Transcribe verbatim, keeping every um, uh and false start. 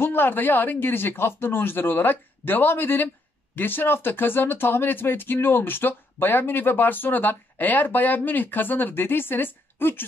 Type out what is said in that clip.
Bunlar da yarın gelecek haftanın oyuncuları olarak. Devam edelim. Geçen hafta kazananı tahmin etme etkinliği olmuştu. Bayern Münih ve Barcelona'dan eğer Bayern Münih kazanır dediyseniz üç yüz.